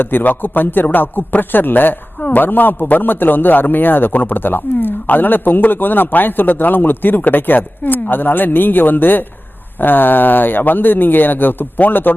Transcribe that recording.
தீர்வு. அக்கு பஞ்சரை விட அக்கு பிரஷர்ல வர்மத்தில் வந்து அருமையாக அதை குணப்படுத்தலாம். அதனால இப்போ உங்களுக்கு வந்து நான் பாயிண்ட் சொல்றதுனால உங்களுக்கு தீர்வு கிடைக்காது. அதனால நீங்க வந்து நீங்க எனக்கு போன்ல தொடர்பு.